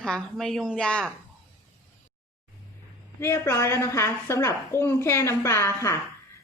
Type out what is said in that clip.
ค่ะ ไม่ยุ่งยาก เรียบร้อยแล้วนะคะสำหรับกุ้งแช่น้ำปลาค่ะ